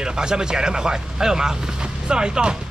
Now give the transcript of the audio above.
了，把下面夹200块，还有吗？上来一道。